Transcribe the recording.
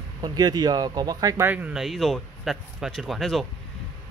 Con kia thì có bác khách bác lấy rồi, đặt và chuyển khoản hết rồi.